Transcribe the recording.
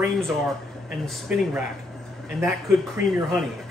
Frames are and the spinning rack, and that could cream your honey.